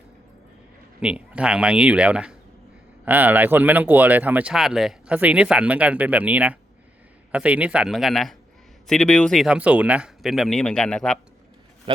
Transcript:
นี่ถ่างมาอย่างนี้อยู่แล้วนะ หลายคนไม่ต้องกลัวเลยธรรมชาติเลยคัสซีนิสสันเหมือนกันเป็นแบบนี้นะ คัสซีนิสสันเหมือนกันนะ CW 430นะ เป็นแบบนี้เหมือนกันนะครับ